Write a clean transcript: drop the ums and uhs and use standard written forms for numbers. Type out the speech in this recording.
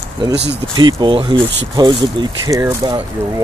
Now this is the people who supposedly care about your